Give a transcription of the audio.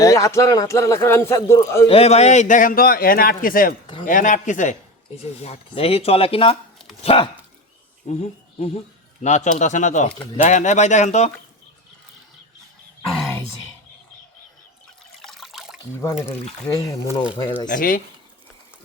হাতলারা না, হাতলারা না, কারণ আমি এই ভাই, এই দেখেন তো, এখানে আটকেছে, এখানে আটকেছে। এই যে আটকেছে। দেখি চলে কিনা। ছ্যা! না, চলতেছে না তো। দেখেন, এই ভাই, দেখেন তো। এই যে কি বান এটার ভিতরে মনে হয় লাগছে। দেখি।